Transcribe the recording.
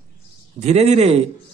ଧୀରେ ଧୀରେ।